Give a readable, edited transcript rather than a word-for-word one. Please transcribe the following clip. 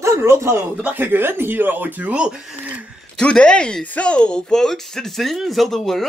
Rotown, back again here are you today. So, folks, citizens of the world.